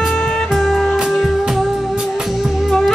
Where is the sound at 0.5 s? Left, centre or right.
Centre.